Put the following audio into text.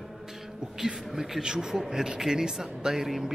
وكيف ما كتشوفوا هاد الكنيسة دايرين.